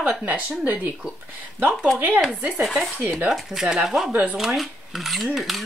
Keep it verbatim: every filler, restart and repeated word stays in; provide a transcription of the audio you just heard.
Votre machine de découpe. Donc, pour réaliser ce papier-là, vous allez avoir besoin du